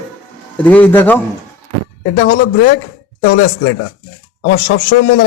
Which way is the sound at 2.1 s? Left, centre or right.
Left.